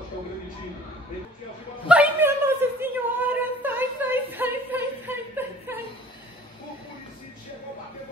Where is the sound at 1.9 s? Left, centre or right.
Centre.